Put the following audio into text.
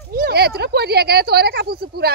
এ তোরা পড়িয়ে গেছে, তোরে কাপড় চোপড়।